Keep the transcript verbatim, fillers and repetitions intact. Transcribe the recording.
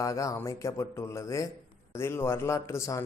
அமைக்கப்பட்டுள்ளது. அதில் வரலாற்று சான்று.